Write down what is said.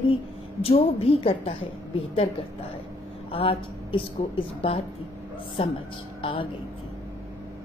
भी जो भी करता है बेहतर करता है। आज इसको इस बात की समझ आ गई थी।